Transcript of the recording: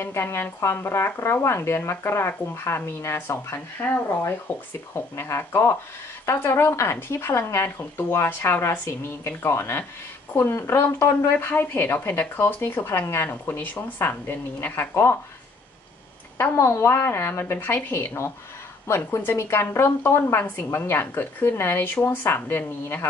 การงานความรักระหว่างเดือนมกรากุมภามีนา 2566 นะคะ ก็เราจะเริ่มอ่านที่พลังงานของตัวชาวราศีมีนกันก่อนนะ คุณเริ่มต้นด้วยไพ่ Page of Pentacles นี่คือพลังงานของคุณในช่วง 3 เดือนนี้นะคะ ก็ ต้องมองว่านะมันเป็นไพ่เพจเนาะ เหมือนคุณจะมีการเริ่มต้นบางสิ่งบางอย่างเกิดขึ้นนะในช่วง 3 เดือนนี้นะคะ